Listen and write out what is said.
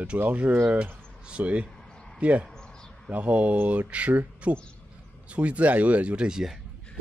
主要是水、电，然后吃住，出去自驾游也就这些。